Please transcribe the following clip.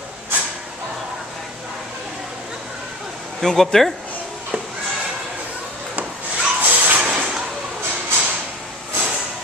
You want to go up there?